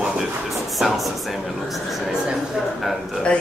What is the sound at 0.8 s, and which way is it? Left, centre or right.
Speech, centre.